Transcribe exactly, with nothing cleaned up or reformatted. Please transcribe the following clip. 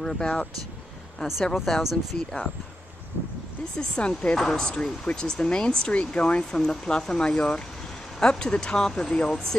We're about uh, several thousand feet up. This is San Pedro Street, which is the main street going from the Plaza Mayor up to the top of the old city.